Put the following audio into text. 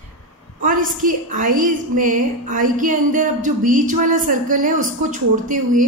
और इसकी आई में, आई के अंदर अब जो बीच वाला सर्कल है उसको छोड़ते हुए।